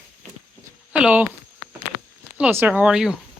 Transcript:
Hello. Hello, sir. How are you?